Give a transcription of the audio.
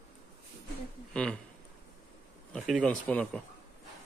ಹಾಕು, ಇದಕ್ಕೊಂದು ಸ್ಪೂನ್ ಹಾಕು.